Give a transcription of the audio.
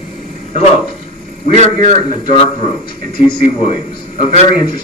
Hello, we are here in the dark room at T.C. Williams, a very interesting.